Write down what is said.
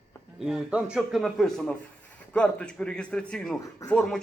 І там чітко написано в карточку реєстраційну форму.